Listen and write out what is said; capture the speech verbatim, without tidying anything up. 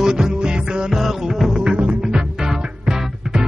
Dantiisa naaqu.